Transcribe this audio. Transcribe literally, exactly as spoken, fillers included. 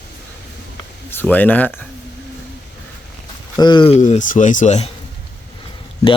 สวยนะฮะ เออ สวยสวย